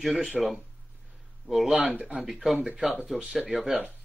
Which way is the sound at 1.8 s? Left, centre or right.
Right.